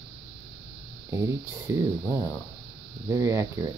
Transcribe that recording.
82, wow. Very accurate.